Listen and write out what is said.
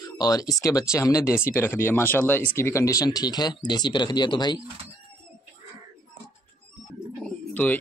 और इसके बच्चे हमने देसी पे रख दिए। माशाअल्लाह इसकी भी कंडीशन ठीक है, देसी पे रख दिया। तो भाई तो।